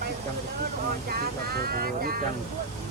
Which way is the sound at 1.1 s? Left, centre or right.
Right.